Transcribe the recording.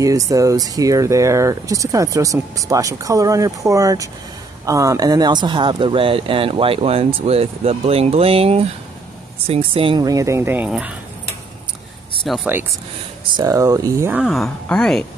Use those here, there, just to kind of throw some splash of color on your porch. And then they also have the red and white ones with the bling bling, sing sing, ring a ding ding snowflakes. So yeah, all right.